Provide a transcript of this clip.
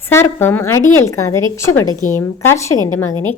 സർപ്പം അടിയേൽക്കാതെ രക്ഷപ്പെടുകയും കർഷകന്റെ മകനെ